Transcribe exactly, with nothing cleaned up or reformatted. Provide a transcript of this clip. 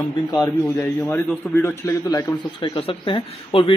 Jumping car भी हो जाएगी हमारी। दोस्तों वीडियो अच्छी लगे तो like comment subscribe कर सकते हैं और।